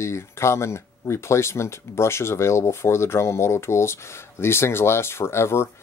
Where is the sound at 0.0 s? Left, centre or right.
Left.